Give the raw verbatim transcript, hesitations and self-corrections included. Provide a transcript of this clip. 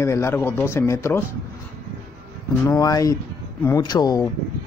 De largo doce metros. No hay mucho.